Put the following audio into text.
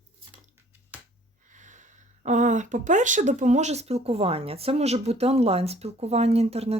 По-перше, допоможе спілкування. Це може бути онлайн-спілкування, інтернет.